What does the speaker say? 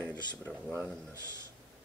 Just a bit of randomness.